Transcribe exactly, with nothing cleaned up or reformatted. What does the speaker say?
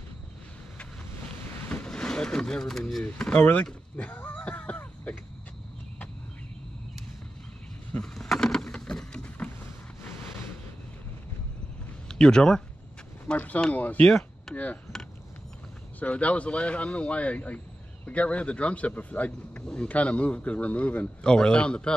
That thing's never been used. Oh, really? Like, You a drummer? My son was. Yeah. Yeah. So that was the last, I don't know why I, I we got rid of the drum set, but I and kind of moved because we're moving. I Oh, really? found the pedal.